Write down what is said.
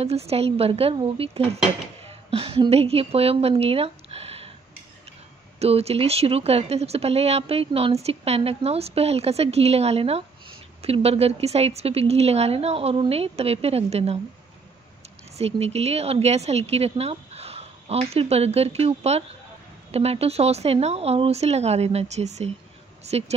Style burger, वो भी घर पर। देखिए पोयम बन गई ना। तो चलिए शुरू करते हैं। सबसे पहले यहाँ पे एक non stick pan रखना, उस पर हल्का सा घी लगा लेना, फिर बर्गर की साइड्स पे भी घी लगा लेना और उन्हें तवे पे रख देना सेकने के लिए, और गैस हल्की रखना आप। और फिर बर्गर के ऊपर टमाटो सॉस लेना और उसे लगा देना अच्छे से।